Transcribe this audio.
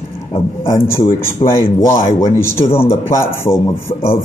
And to explain why, when he stood on the platform of